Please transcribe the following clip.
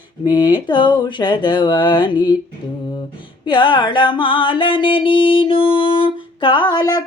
ಮೇತೌಷಧವನಿತ್ತು. ವ್ಯಾಳಮಾಲನೆ ನೀನು ಕಾಲ.